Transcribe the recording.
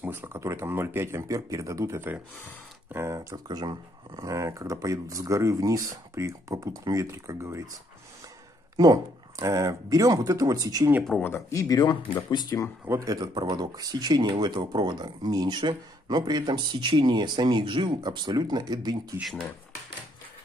Смысла, которые там 0,5 ампер передадут это, так скажем, когда поедут с горы вниз при попутном ветре, как говорится. Но берем вот это вот сечение провода и берем, допустим, вот этот проводок. Сечение у этого провода меньше, но при этом сечение самих жил абсолютно идентичное.